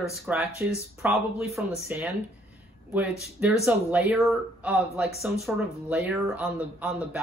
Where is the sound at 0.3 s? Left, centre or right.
Centre.